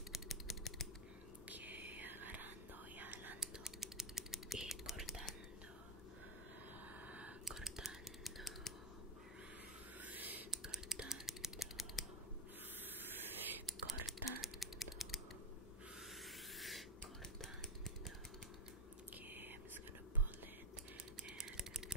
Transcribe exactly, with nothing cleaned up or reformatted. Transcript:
Ok, agarrando y jalando y cortando, cortando, cortando, cortando, cortando. Okay, I'm just gonna pull it and.